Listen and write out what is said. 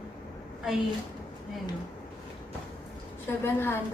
Ay, ayun o. 700.